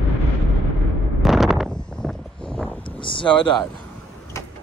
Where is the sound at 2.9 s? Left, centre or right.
Centre.